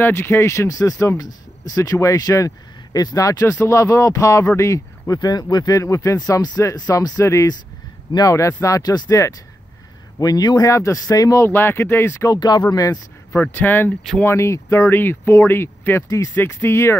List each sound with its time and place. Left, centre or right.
0.0 s speech: left
5.8 s speech: left
10.7 s speech: left
11.4 s speech: left
12.3 s speech: left
13.3 s speech: left
14.2 s speech: left